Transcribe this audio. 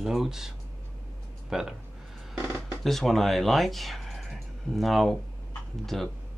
Loads better. This one I like. Now the